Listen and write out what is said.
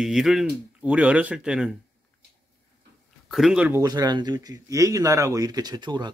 이런 우리 어렸을 때는 그런 걸 보고 살았는데 얘기 나라고 이렇게 재촉을.